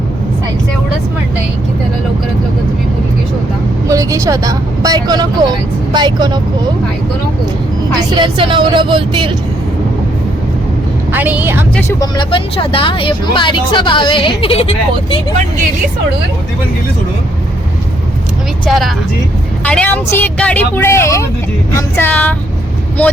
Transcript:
साहिलचं एवढंच म्हणणं आहे की त्याला लवकरात लवकर तुम्ही मुलगी शोधा. मुलगी शोधा, बायको नको, बायको नको. बायको नको. दुसऱ्यांचं नवरा बोलतील. आणि आमच्या शुभमला पण शोधा, हे पण बारीकसा भाव आहे. होती पण गेली सोडून. होती पण गेली सोडून. विचारा. तुझी आणि आमची एक गाडी पुढे आहे. तुझी. आमचा.